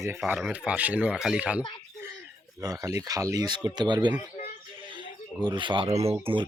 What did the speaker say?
যে ফার্মের পাশে নোয়াখালী খাল, নোয়াখালী খাল ইউজ করতে পারবেন। গরুর ফার্ম হোক, মুরগি।